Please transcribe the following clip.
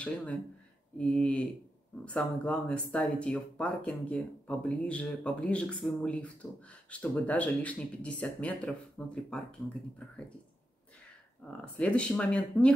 Машины и самое главное, ставить ее в паркинге поближе, поближе к своему лифту, чтобы даже лишние 50 метров внутри паркинга не проходить. Следующий момент. Не